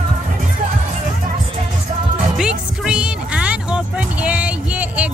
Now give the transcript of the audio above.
Big screen and open air, ये एक।